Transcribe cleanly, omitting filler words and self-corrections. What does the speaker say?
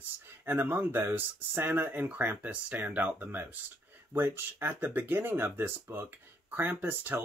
And among those, Santa and Krampus stand out the most, which at the beginning of this book, Krampus tells